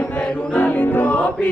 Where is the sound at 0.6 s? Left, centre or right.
Left.